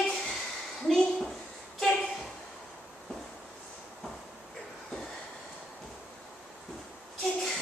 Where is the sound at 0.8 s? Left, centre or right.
Centre.